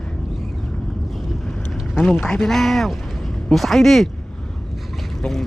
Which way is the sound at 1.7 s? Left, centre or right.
Centre.